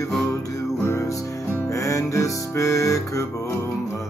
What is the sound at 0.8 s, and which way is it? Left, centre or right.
Music, left.